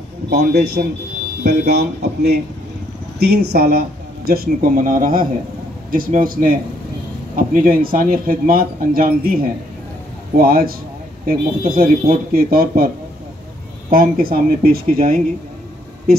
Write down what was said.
Foundation बेलगाम अपने 3 साल जश्न को मना रहा है, जिसमें उसने अपनी जो इंसानी खिदमात अंजाम दी हैं वो आज एक मुख्तसर रिपोर्ट के तौर पर कौम के सामने पेश की जाएंगी। इस।